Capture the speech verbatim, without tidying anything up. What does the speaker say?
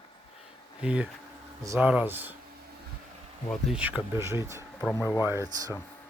І зараз водичка біжить, промивається.